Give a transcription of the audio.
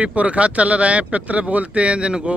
पुरखा चल रहे हैं, पितृ बोलते हैं जिनको।